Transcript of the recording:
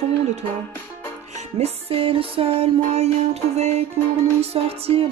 Fond de toi. Mais c'est le seul moyen trouvé pour nous sortir.